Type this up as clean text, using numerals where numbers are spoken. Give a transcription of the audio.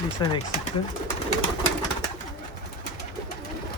Bir sen eksiktin.